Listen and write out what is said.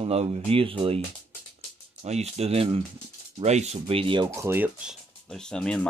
Usually I used to do them race video clips. There's some in my